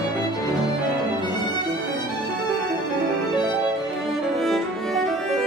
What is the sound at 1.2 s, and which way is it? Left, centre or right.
Violin, centre.